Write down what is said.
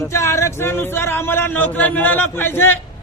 आमच्या आरक्षणानुसार आम्हाला नोकऱ्या मिळायला पाहिजे.